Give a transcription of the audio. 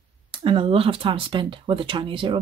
And a lot of time spent with the Chinese.